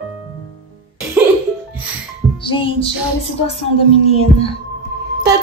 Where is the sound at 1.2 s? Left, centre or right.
Centre.